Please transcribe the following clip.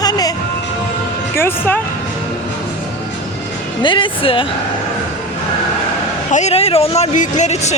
Hani? Göster. Neresi? Hayır hayır, onlar büyükler için.